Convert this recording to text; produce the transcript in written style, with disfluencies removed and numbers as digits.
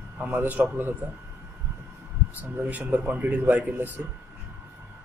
हा माझा stop loss होता. समजा मी 100 क्वांटिटीज बाय केले असते.